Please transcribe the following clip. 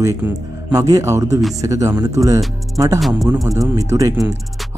මගේ අවුරුදු 20ක ගමන තුල මට හම්බුණු හොඳම මිතුරෙක්.